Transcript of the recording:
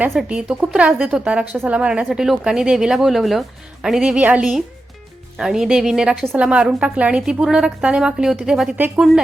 तो खूप त्रास देत होता. राक्षसाला मारण्यासाठी लोकांनी देवीला बोलवलं आणि देवी आली आणि देवीने राक्षसाला मारून टाकलं आणि ती पूर्ण रक्ताने माखली होती. तेव्हा तिथे एक कुंड.